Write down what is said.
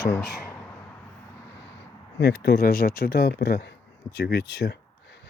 Czymś. Niektóre rzeczy dobre, dziwić się.